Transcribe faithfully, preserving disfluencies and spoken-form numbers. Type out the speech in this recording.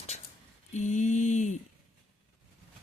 E.